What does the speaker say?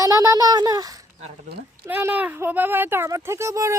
না না না না না না, ও বাবা, এটা আমার থেকেও বড়।